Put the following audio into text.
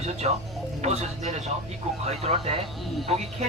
보셨죠? 버스에서 내려서 입구 거의 들어올 때 거기.